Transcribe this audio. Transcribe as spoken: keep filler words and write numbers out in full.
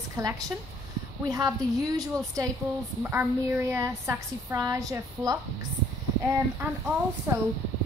Collection. We have the usual staples, Armeria, Saxifraga, Phlox, um, and also